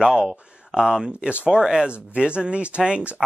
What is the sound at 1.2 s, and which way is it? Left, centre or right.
Speech, right.